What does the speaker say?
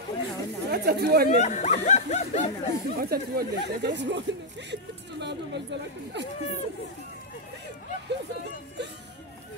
Wacha tuone. Wacha tuone. Wacha tuone.